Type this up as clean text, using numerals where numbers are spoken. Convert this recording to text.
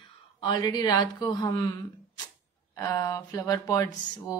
Already रात को हम फ्लावर पॉट्स वो।